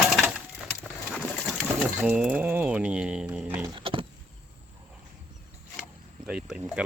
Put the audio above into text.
โอ้โห นี่นี่นี่ ได้เต็มกะ